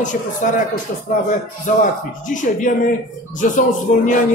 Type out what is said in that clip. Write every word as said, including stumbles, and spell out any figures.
się postara jakoś tę sprawę załatwić. Dzisiaj wiemy, że są zwolnieni.